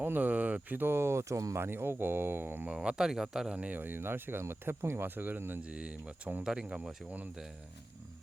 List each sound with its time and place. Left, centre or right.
0.0 s speech: right
1.5 s speech: right
2.6 s speech: centre
3.5 s speech: right
3.8 s speech: right
5.6 s speech: right
6.4 s speech: centre